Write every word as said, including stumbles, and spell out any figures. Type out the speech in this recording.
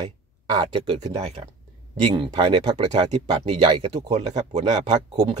อาจจะเกิดขึ้นได้ครับยิ่งภายในพรรคประชาธิปัตย์นี่ใหญ่กันทุกคนแล้วครับหัวหน้าพรรคคุม